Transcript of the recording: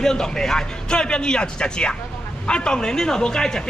冰冻袂害，退冰以后直接食。啊，当然恁若无佮意食。